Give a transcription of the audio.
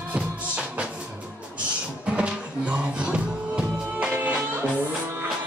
Se mi fermo su, no.